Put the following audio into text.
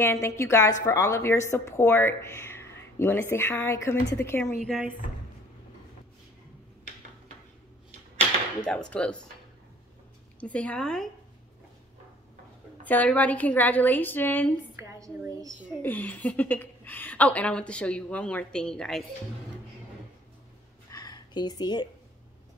And thank you guys for all of your support. You want to say hi? Come into the camera, you guys. Ooh, that was close. You say hi? Tell everybody congratulations. Congratulations. Oh, and I want to show you one more thing, you guys. Can you see it?